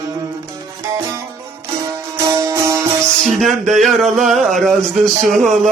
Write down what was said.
Sinemde yaralar azdı sular.